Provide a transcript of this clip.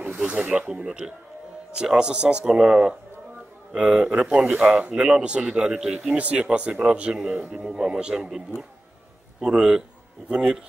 Aux besoins de la communauté. C'est en ce sens qu'on a répondu à l'élan de solidarité initié par ces braves jeunes du mouvement Magem de Mbour pour venir.